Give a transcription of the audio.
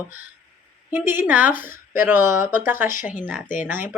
Hindi enough, pero pagkakasyahin natin. Ang